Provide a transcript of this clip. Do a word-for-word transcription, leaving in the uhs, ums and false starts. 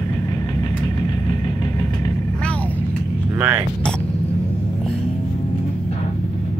ไม่ ไม่